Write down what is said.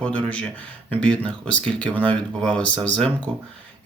Подорожі бідних, оскільки вона відбувалася взимку.